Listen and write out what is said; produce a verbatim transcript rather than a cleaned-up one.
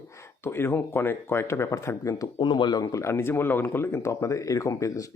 তো এরকম অনেক কয়েকটা ব্যাপার থাকবে কিন্তু অন্য mobile log in করলে। আর নিজের mobile log in করলে কিন্তু আপনাদের এরকম পেজ।